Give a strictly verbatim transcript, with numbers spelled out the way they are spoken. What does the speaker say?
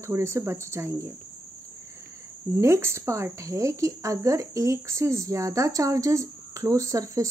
होने से बच जाएंगे। नेक्स्ट पार्ट है कि अगर एक से ज़्यादा charges close surface.